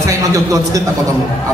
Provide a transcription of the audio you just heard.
の曲を作ったことも。